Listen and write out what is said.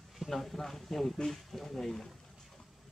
នៅត្រង់ខ្ញុំអង្គុយថ្ងៃ។